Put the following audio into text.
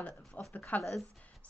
of the colours.